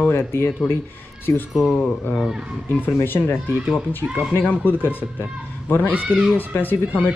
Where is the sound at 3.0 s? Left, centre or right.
Left.